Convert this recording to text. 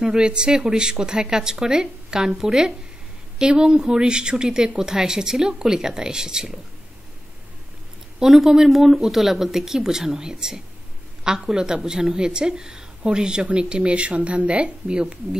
রয়েছে, হরিশ কোথায় কাজ করে? কানপুরে। এবং হরিশ ছুটিতে কোথায় এসেছিল? কলিকাতায় এসেছিল। অনুপমের মন উতলা বলতে কি বোঝানো হয়েছে? আকুলতা বোঝানো হয়েছে। হরিশ যখন একটি মেয়ের সন্ধান দেয়।